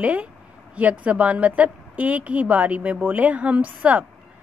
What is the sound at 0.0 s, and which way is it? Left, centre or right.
A woman's voice, centre.